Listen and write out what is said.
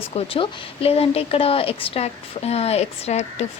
చేసుకోవచ్చు. లేదంటే ఇక్కడ ఎక్స్ట్రాక్ట్.